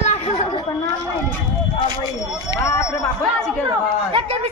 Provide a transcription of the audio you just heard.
बाप रे बाप, बचि गेल।